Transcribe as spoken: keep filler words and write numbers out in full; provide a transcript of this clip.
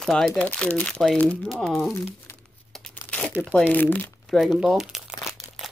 Side that they're playing, um, they're playing Dragon Ball.